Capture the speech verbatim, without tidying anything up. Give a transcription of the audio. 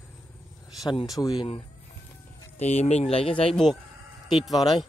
Sần sùi. Thì mình lấy cái dây buộc tịt vào đây.